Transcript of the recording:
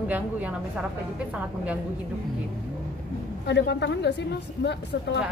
Mengganggu, yang namanya saraf kejepit sangat mengganggu hidup gitu. Ada pantangan nggak sih, Mas, Mbak, setelah?